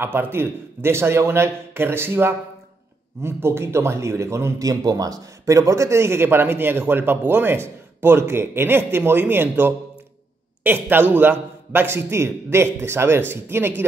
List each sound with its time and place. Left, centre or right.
0.0 s a man's voice: right
4.6 s a man's voice: right